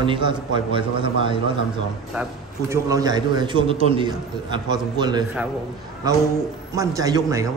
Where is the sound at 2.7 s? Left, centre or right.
Centre.